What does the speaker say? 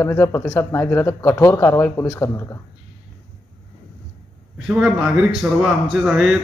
जर प्रतिसाद नाही दिला तर कठोर कारवाई पोलीस करणार का? हे बघा, नागरिक सर्व आमचेच आहेत.